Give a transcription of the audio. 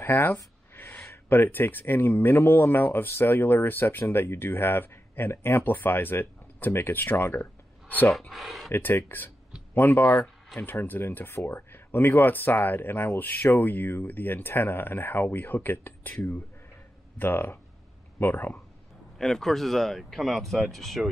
Have, but it takes any minimal amount of cellular reception that you do have and amplifies it to make it stronger. So it takes one bar and turns it into four. Let me go outside and I will show you the antenna and how we hook it to the motorhome. And of course, as I come outside to show